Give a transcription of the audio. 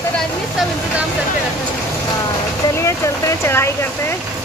रानी सब इंतजाम करके रखा है। हाँ, चलिए चलते हैं, चढ़ाई करते हैं।